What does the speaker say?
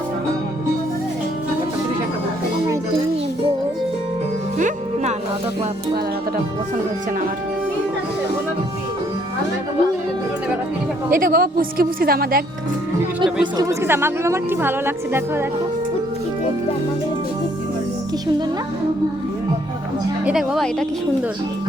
না না, অতটা পছন্দ হচ্ছে না আমার। এই দেখ বাবা, পুচকে পুচকে জামা দেখ, এই পুচকে পুচকে জামাগুলো আমার কি ভালো লাগছে, দেখো দেখো কি সুন্দর না? এই দেখ বাবা, এটা কি সুন্দর।